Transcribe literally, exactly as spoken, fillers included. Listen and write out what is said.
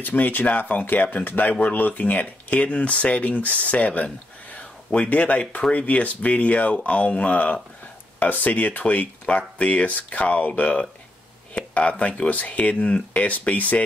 It's Mitch and iPhone Captain. Today we're looking at Hidden Settings seven. We did a previous video on uh, a Cydia tweak like this called, uh, I think it was Hidden S B Settings.